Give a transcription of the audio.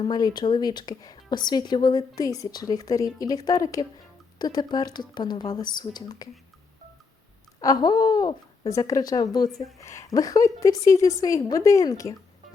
Малі чоловічки освітлювали тисячі ліхтарів і ліхтариків, то тепер тут панували сутінки. Агов! Закричав Буцик. Виходьте всі зі своїх будинків.